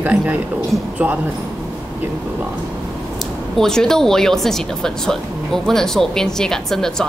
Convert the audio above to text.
感应该也都抓得很严格吧？我觉得我有自己的分寸，我不能说我边界感真的抓。